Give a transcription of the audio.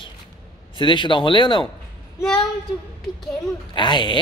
Você deixa eu dar um rolê ou não? Não, tipo pequeno. Ah, é?